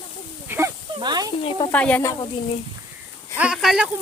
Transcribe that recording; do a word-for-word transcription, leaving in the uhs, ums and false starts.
May papaya na ako din eh. Ah, akala ko.